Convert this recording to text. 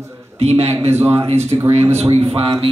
DMAC Mizzle on Instagram. That's where you find me.